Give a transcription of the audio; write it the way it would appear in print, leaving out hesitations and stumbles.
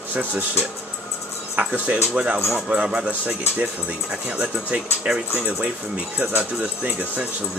Censorship. I can say what I want, but I'd rather say it differently. I can't let them take everything away from me, cause I do this thing essentially.